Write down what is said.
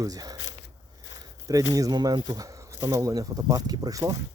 Друзі, 3 дні з моменту встановлення фотопастки пройшло.